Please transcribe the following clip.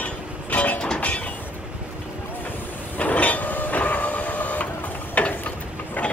(no speech)